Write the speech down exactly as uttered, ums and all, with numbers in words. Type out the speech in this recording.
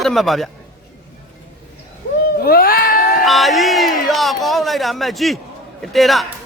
တမတ်ပါဗျ။အာကြီးအာကောင်းလိုက်တာအမတ်ကြီးတေရ။